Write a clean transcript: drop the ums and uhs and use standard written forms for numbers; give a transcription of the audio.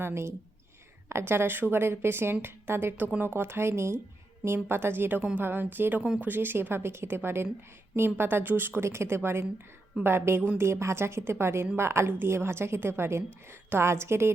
নেই। আর যারা সুগারের পেশেন্ট তাদের তো কোনো কথাই নেই। নিম পাতা যেরকম খুশি সেভাবে খেতে পারেন। নিম পাতা জুস করে খেতে পারেন, বা বেগুন দিয়ে ভাজা খেতে পারেন, বা আলু দিয়ে ভাজা খেতে পারেন। তো আজকের এই